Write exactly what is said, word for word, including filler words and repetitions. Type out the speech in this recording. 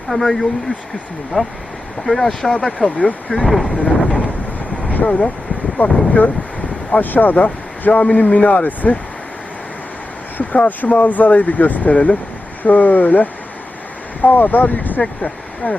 Hemen yolun üst kısmında. Köy aşağıda kalıyor. Köyü gösterelim. Şöyle bakın, köy aşağıda. Caminin minaresi. Şu karşı manzarayı bir gösterelim. Şöyle havadar yüksekte. Evet.